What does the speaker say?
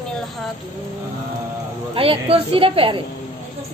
الحاكمين. Ayat kursi dapek, Ari?